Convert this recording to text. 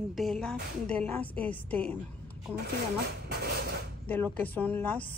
De las, ¿cómo se llama? De lo que son las